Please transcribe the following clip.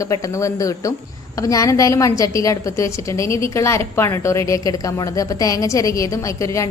പെട്ടെന്ന് വെന്ത് കിട്ടും. അപ്പോൾ ഞാൻ എന്തായാലും മൺചട്ടിയിൽ അടുപ്പത്ത് വെച്ചിട്ടുണ്ട്. ഇനി ഇതിക്കുള്ള അരപ്പാണ് കേട്ടോ റെഡിയാക്കി എടുക്കാൻ പോണത്. അപ്പോൾ തേങ്ങ ചിരകിയതും അതിക്കൊരു 2